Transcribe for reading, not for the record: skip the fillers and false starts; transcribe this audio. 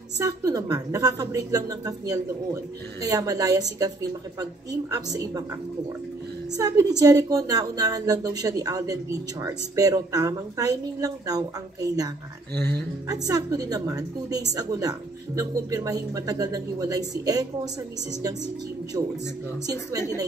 Sakto naman, nakakabreak lang ng KathNiel noon, kaya malaya si Kathryn makipag-team up sa ibang aktor. Sabi ni Jericho, naunahan lang daw siya ni Alden Richards, pero tamang timing lang daw ang kailangan. At sakto din naman, 2 days ago lang, nang kumpirmahing matagal nang hiwalay si Echo sa misis niyang si Kim Jones since 2019.